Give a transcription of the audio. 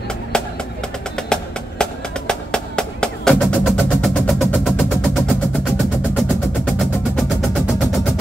(no speech)